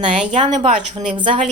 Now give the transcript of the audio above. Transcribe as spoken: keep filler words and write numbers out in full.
Я не бачу в них взагалі.